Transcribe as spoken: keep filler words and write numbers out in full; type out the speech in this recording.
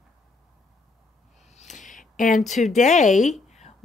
And today